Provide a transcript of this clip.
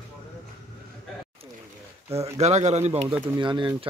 घरा घरांनी भोंवता तुमी आनी.